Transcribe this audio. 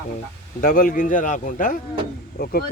Double గింజ రాకుండా ఒక్కొక్క.